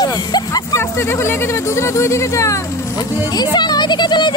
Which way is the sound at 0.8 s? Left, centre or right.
Left.